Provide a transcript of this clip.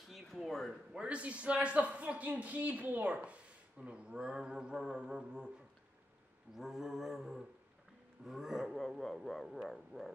Keyboard. Where does he smash the fucking keyboard?